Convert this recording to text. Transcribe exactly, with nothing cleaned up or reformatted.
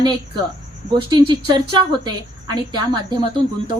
अनेक गोष्टींची चर्चा होते आणि त्या माध्यमातून गुंतवणूक.